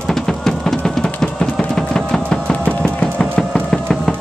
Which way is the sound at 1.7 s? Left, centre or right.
Centre.